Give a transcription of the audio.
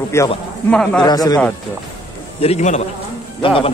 Rupiah, Pak. Mana Dari hasil itu. Ada. Jadi gimana, Pak? Tanggapan?